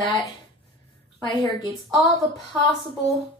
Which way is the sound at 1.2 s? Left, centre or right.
Centre.